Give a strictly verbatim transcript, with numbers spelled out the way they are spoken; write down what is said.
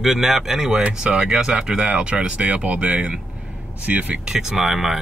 Good nap anyway, so I guess after that I'll try to stay up all day and see if it kicks my, my.